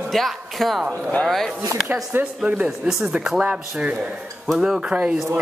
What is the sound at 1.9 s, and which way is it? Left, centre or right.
Speech, right.